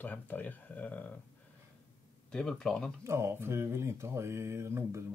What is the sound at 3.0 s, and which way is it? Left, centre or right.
Mantra, right.